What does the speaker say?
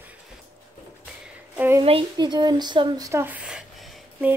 And we might be doing some stuff.